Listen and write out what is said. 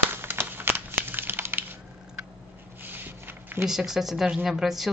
Здесь я, кстати, даже не обратила.